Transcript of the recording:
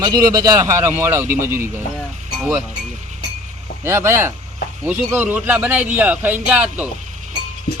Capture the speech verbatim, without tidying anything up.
મજૂરી બચારા હારા મોડા સુધી મજૂરી કરે. હોય. હે ભયા, હું શું કહું, રોટલા બનાવી દીયા, ખાઈને જા તો.